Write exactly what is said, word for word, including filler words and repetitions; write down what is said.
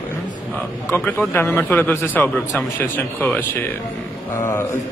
კონკრეტულად რა მიმართულებებზე საუბრობთ სამუშაოს შემთხვევაში? აა.